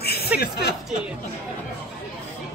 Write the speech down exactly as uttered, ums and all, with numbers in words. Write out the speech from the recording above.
Six fifty.